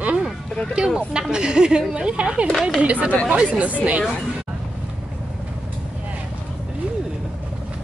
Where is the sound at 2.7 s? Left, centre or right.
Right.